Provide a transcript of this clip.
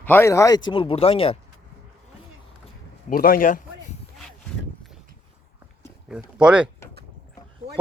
Hayır hayır Timur, buradan gel. Buradan gel. Poli.